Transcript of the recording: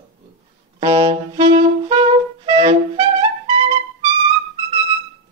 (no speech)